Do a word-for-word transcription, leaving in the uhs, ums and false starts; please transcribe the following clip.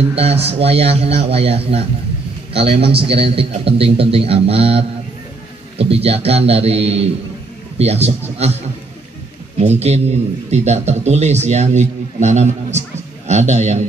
Lintas wayahna wayahna. Kalau emang sekiranya tidak penting-penting amat, kebijakan dari pihak sekolah mungkin tidak tertulis yang nanam ada yang.